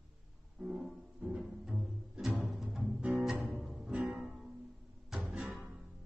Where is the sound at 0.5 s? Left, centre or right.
Centre.